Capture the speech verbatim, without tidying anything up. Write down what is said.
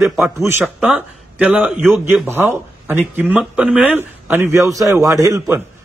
पाठवू शकता. त्याला योग्य भाव आणि किंमत पण मिळेल आणि व्यवसाय वाढेल पण.